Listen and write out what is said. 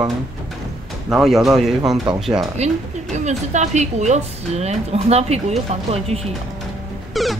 然后咬到有一方倒下来。原本是大屁股要死呢，怎么大屁股又反过来继续咬？